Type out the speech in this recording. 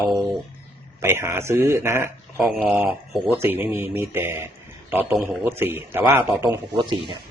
ไปหาซื้อนะฮะข้องอ6รถ4ไม่มีมีแต่ต่อตรง6รถ4แต่ว่าต่อตรง6รถ4เนี่ย